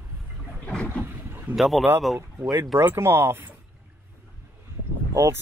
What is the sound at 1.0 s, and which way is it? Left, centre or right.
Boat, right.